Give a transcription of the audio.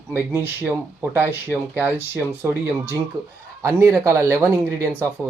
Magnesium, potassium, calcium, sodium, zinc అన్ని రకాల 11 ingredients of.